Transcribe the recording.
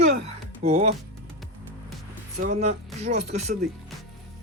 О! Це вона жорстко сидить.